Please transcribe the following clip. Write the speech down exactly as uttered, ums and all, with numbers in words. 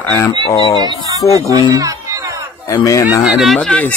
I am uh Fogun, and man, now the market is.